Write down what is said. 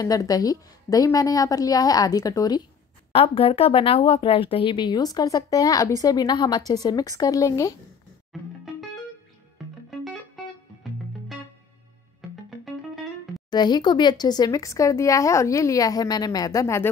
अंदर दही। दही मैंने यहाँ पर लिया है आधी कटोरी। आप घर का बना हुआ फ्रेश दही भी यूज़ कर सकते हैं। अब इसे भी ना हम अच्छे से मिक्स कर लेंगे। दही को भी अच्छे से मिक्स कर दिया है और ये लिया है मैंने मैदा। मैदे